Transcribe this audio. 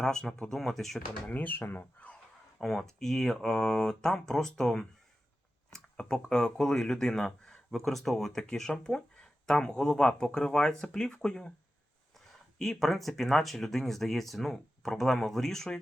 Страшно подумати, що там намішано. От, і там просто, коли людина використовує такий шампунь, там голова покривається плівкою, і, в принципі, наче людині здається, ну, проблема вирішується.